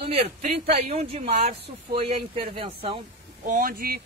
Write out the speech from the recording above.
Valdomiro, 31 de março foi a intervenção onde